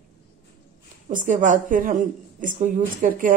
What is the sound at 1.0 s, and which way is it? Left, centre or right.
A woman's voice, right.